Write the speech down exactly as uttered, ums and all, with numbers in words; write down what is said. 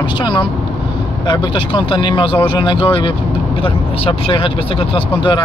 Ściągną. Jakby ktoś konta nie miał założonego i by, by tak chciał przejechać bez tego transpondera.